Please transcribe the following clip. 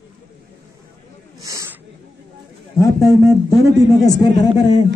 Half time में दोनों टीमों का स्कोर बराबर है।